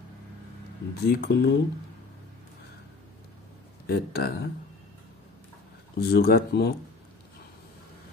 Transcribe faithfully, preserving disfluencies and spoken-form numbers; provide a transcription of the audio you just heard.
যিকোনো এটা যোগাত্মক।